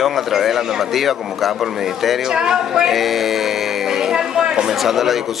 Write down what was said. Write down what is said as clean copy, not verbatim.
A través de la normativa convocada por el Ministerio, comenzando la discusión.